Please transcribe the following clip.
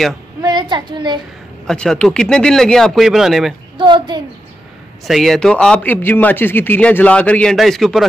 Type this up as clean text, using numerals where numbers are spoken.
मेरे चाचू ने। अच्छा, तो कितने दिन लगे आपको ये बनाने में? 2 दिन। सही है। तो आप जब माचिस की तीलियां जलाकर ये अंडा इसके ऊपर।